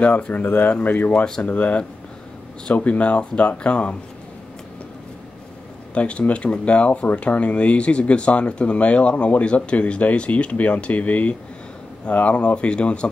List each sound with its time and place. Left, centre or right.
0.0 s speech: left
0.3 s speech: left
5.9 s speech: left